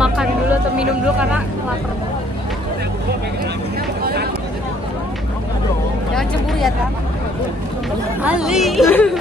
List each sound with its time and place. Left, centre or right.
0.0 s music: centre
4.0 s a sound: right
8.2 s chatter: centre